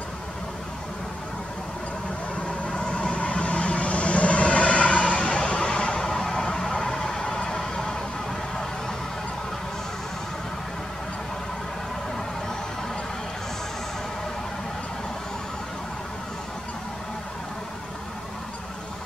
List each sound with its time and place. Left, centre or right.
2.6 s vehicle: left
7.5 s vehicle: centre